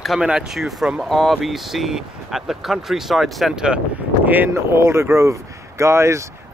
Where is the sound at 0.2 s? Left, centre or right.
Centre.